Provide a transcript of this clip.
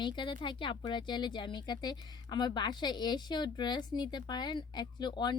জ্যামাইকাতে থাকি, আপুরা চাইলে জ্যামাইকাতে আমার বাসায় এসেও ড্রেস নিতে পারেন। অ্যাকচুয়ালি।